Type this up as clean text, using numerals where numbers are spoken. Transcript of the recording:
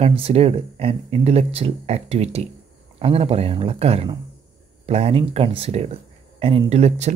Considered an intellectual activity. അങ്ങനെ പറയാനുള്ള കാരണം, planning considered an intellectual.